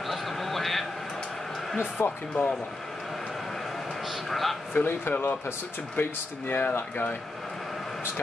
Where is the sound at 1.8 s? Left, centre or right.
Left.